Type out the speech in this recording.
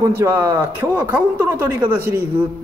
こんにちは。今日はカウントの取り方シリーズ。